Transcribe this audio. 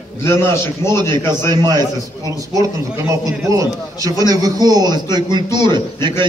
Для наших молоді, яка займається спортом, зокрема футболом, щоб вони виховувались той культури, яка